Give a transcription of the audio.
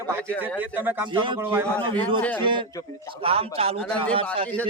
બાકી છે તે જ તમે કામ ચાલુ કરવા આવ્યા છે. વિરોધ છે, કામ ચાલુ છે, વાત સાચી છે.